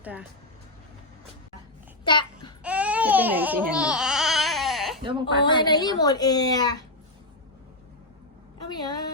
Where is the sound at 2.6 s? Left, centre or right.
Centre.